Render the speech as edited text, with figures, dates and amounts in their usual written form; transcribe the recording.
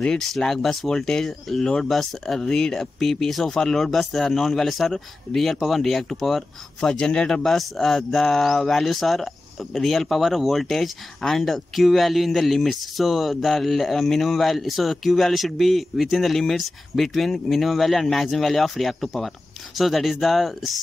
Read slack bus voltage, load bus read PP. So for load bus the known values are real power and reactive power. For generator bus the values are real power, voltage and Q value in the limits. So the minimum value, so Q value should be within the limits between minimum value and maximum value of reactive power. So that is the